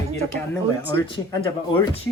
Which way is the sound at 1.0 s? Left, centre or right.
Centre.